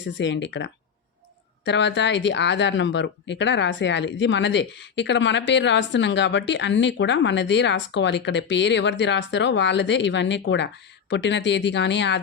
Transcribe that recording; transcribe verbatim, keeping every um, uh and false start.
వేసేసేయండి ఇక్కడ. తర్వాత ఇది ఆధార్ నంబరు ఇక్కడ రాసేయాలి. ఇది మనదే. ఇక్కడ మన పేరు రాస్తున్నాం కాబట్టి అన్నీ కూడా మనదే రాసుకోవాలి. ఇక్కడ పేరు ఎవరిది రాస్తారో వాళ్ళదే ఇవన్నీ కూడా. పుట్టిన తేదీ కానీ.